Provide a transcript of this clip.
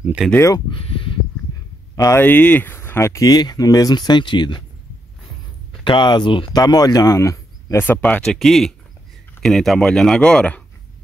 Entendeu? Aí, aqui no mesmo sentido. Caso tá molhando essa parte aqui, que nem tá molhando agora.